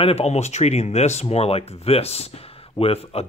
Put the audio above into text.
Kind of almost treating this more like this with a